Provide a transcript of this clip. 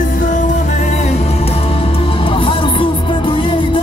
Oameni, paharul sus pentru ei.